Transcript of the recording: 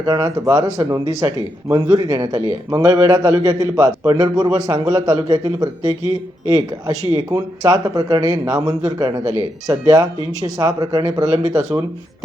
प्रकरणात वारस नोंदीसाठी मंजुरी देण्यात आली आहे. मंगळवेढा तालुक्यातील 5, पंढरपूर व सांगोला तालुक्यातील प्रत्येकी 1 अशी एकूण 7 प्रकरणे नामंजूर करण्यात आली आहेत. सध्या 306 प्रकरणे प्रलंबित असून.